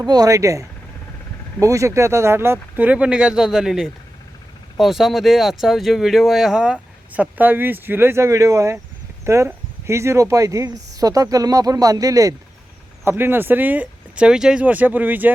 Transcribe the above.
Variety आहे. बघू शकतो आता झाडला तुरे पण निघायला चालू झालेले आहेत पावसामध्ये. आजचा जो व्हिडिओ आहे हा 27 जुलैचा व्हिडिओ आहे. तर ही जी रोपं आहेत ही स्वतः कलमं आपण बांधलेली आहेत. आपली नर्सरी 44 वर्षापूर्वीची आहे.